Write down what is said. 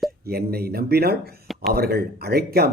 என்னை நம்பினால் அவர்கள் அழைக்காமல்.